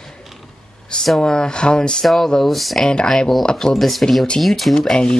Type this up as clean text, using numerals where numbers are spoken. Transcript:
So, I'll install those, and I will upload this video to YouTube, and you